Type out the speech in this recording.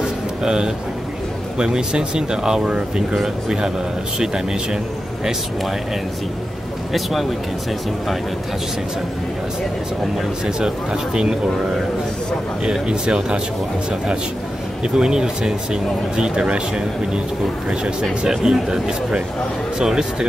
When we sensing our finger, we have a three dimension, X, Y, and Z. X, Y we can sensing by the touch sensor. It's only sensor touch fin or in-cell touch or on-cell touch. If we need to sense in Z direction, we need to put pressure sensor in the display. So let's take